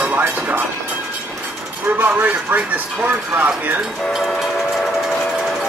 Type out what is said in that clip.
Livestock. We're about ready to bring this corn crop in.